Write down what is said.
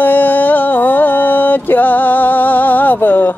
Cha vợ.